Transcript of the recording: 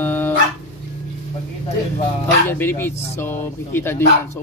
Tawag yan, benefits. So makikita nyo yan. So